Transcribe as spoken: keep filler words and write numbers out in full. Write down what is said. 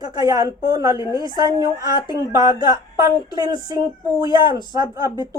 Kakayahan po na linisan yung ating baga. Pang-cleansing po yan sa.